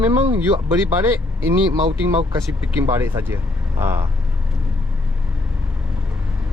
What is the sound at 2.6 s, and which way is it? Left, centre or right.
Speech, centre.